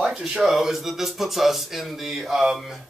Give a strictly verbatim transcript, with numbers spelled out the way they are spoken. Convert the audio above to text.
Like to show is that this puts us in the um,